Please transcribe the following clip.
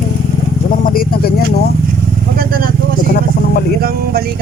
Walang maliit na ganyan, no? Maganda na to kasi Naghanap ako ng maliit. Hanggang balikan.